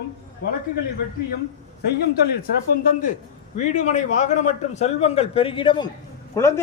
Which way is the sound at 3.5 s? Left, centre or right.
Left.